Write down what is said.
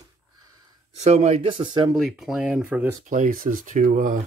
So my disassembly plan for this place is to